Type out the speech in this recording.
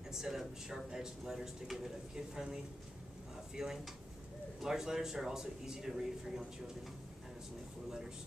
Instead of sharp-edged letters to give it a kid-friendly feeling. Large letters are also easy to read for young children, and it's only 4 letters.